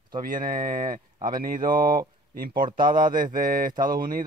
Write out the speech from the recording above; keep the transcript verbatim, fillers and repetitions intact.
Esto viene, ha venido importada desde Estados Unidos.